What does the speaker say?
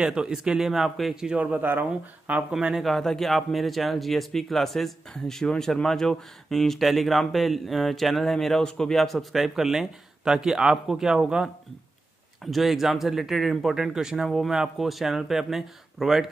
है, तो इसके लिए मैं आपको एक चीज़ और बता रहा हूँ। आपको मैंने कहा था कि आप मेरे channel GSP classes Shivam Sharma जो टेलीग्राम पे चैनल है मेरा, उसको भी आप सब्सक्राइब कर लें, ताकि आपको क्या होगा, जो एग्जाम से related important question है वो मैं आपको उस चैनल पे अपने प्रोवाइड।